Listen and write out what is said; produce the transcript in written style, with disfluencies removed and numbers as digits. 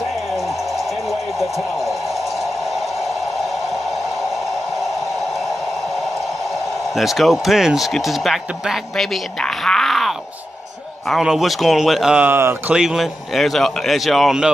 Let's go, Pens. Get this back-to-back, baby, in the house. I don't know what's going on with Cleveland. As y'all know.